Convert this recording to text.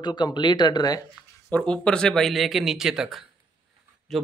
Complete अडर है और ऊपर से भाई लेके नीचे तक जो।